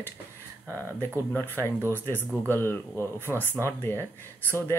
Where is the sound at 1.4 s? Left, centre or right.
Left.